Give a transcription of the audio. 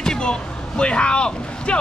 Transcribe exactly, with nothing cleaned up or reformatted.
这无袂合哦。这。